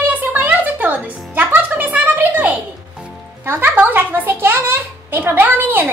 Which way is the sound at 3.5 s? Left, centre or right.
Right.